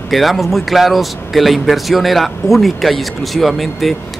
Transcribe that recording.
Quedamos muy claros que la inversión era única y exclusivamente